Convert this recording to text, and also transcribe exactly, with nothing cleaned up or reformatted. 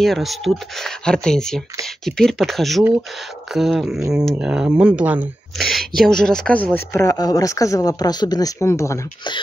Растут гортензии. Теперь подхожу к Монблану. Я уже рассказывала про, рассказывала про особенность Монблана.